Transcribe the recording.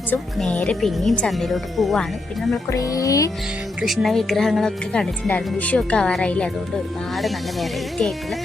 നേരെ പിന്നെയും ചന്തയിലോട്ട് പോവാണ്. പിന്നെ നമ്മൾ കുറേ കൃഷ്ണ വിഗ്രഹങ്ങളൊക്കെ കണ്ടിട്ടുണ്ടായിരുന്നു. വിഷുവൊക്കെ ആവാറായില്ലേ, അതുകൊണ്ട് ഒരുപാട് നല്ല വെറൈറ്റി ആയിട്ടുള്ള.